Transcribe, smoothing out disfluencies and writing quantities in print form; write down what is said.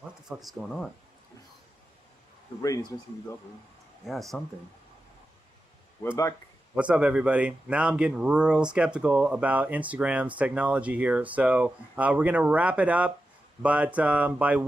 What the fuck is going on? The brain is messing it up. Yeah, something. We're back. What's up, everybody? Now I'm getting real skeptical about Instagram's technology here. So we're going to wrap it up. But by